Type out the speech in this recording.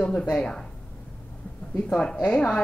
Of AI. We thought AI